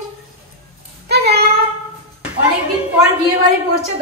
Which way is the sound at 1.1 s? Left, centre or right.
Right.